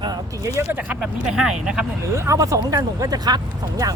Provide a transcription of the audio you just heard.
กิ่งเยอะๆก็จะคัดแบบนี้ไปให้นะครับเนี่ยหรือเอาผสมกันผมก็จะคัด2อย่าง